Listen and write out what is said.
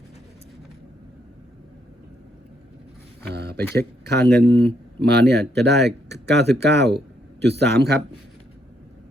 ไปเช็คค่าเงินมาเนี่ยจะได้ 99.3 ครับ